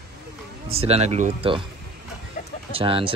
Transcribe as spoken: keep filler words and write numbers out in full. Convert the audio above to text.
Sila nagluto. Diyan.